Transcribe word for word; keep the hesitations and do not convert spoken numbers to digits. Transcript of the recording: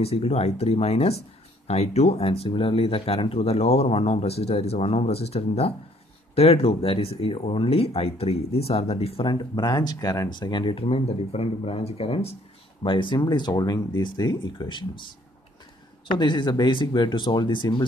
Is equal to I three minus I two, and similarly the current through the lower one ohm resistor, that is one ohm resistor in the third loop, that is only I three. These are the different branch currents. I can determine the different branch currents by simply solving these three equations. So this is a basic way to solve the simple.